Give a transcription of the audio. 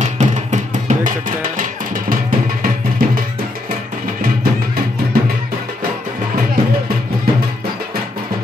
देख सकते हैं।